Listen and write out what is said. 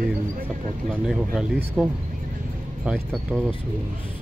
En Zapotlanejo, Jalisco. Ahí está todos sus